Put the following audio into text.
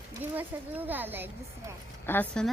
दिवसच उगावलाय दुसरा. असं ना.